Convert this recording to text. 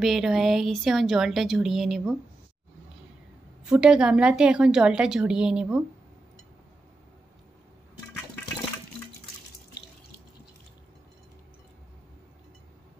বের হয়ে গেছে, এখন জলটা ঝরিয়ে নেব। ফুটা গামলাতে এখন জলটা ঝরিয়ে নেব।